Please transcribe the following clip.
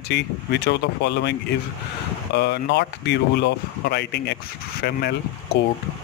Which of the following is not the rule of writing XML code?